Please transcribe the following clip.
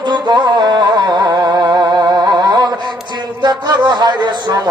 চিন্তা করো হায়রে।